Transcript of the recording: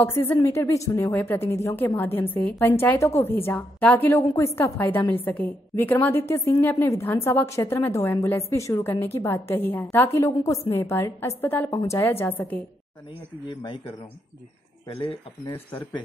Oxygen meter भी चुने हुए प्रतिनिधियों के माध्यम से पंचायतों को भेजा ताकि लोगों को इसका फायदा मिल सके। विक्रमादित्य सिंह ने अपने विधानसभा क्षेत्र में 2 एम्बुलेंस भी शुरू करने की बात कही है ताकि लोगों को समय पर अस्पताल पहुंचाया जा सके। ऐसा नहीं है कि ये मैं ही कर रहा हूँ, पहले अपने स्तर पे।